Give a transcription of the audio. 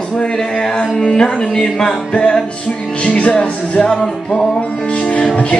Waiting underneath my bed, sweet Jesus is out on the porch. I can't.